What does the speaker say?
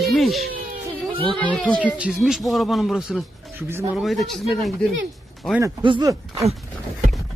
Çizmiş. O Cartoon Cat çizmiş bu arabanın burasını. Şu bizim arabayı da çizmeden gidelim. Aynen, hızlı.